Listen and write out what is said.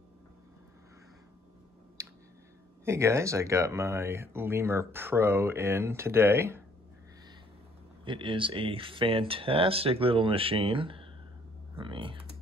Hey guys, I got my Lemmar Pro in today. It is a fantastic little machine. Let me